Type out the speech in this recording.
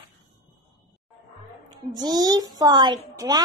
G for